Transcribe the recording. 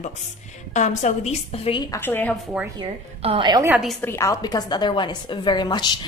Books. So these three, actually I have four here. I only have these three out because the other one is very much